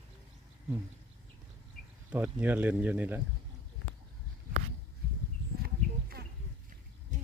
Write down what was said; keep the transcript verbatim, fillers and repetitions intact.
อืม ตอดเหยื่อเล่นอยู่นี่แหละ